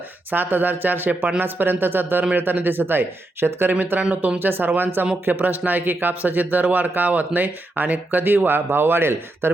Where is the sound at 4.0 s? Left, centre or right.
Right.